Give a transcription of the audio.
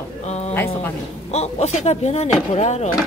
다이소 가면. 꽃새가 변하네, 보라로.